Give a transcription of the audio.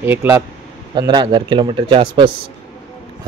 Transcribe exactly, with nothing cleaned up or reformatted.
एक लाख पंधरा हजार किलोमीटरच्या आसपास.